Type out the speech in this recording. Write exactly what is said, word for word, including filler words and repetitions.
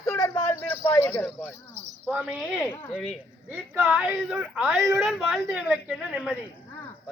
வாழ்ந்திருப்பார்கள். சுவாமி, தேவி, தீர்க்க ஆயுள் ஆயுளுடன் வாழ்ந்து எங்களுக்கு என்ன நிம்மதி?